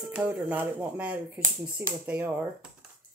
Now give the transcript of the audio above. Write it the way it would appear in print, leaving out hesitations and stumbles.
The code or not, it won't matter because you can see what they are.